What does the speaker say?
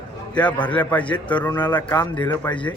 त्या भरल्या पाहिजेत, तरुणाला काम दिलं पाहिजे.